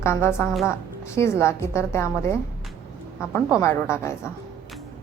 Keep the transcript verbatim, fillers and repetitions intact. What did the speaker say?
कांदा चांगला शिजला की तर त्यामध्ये आपण टोमॅटो टाकायचा.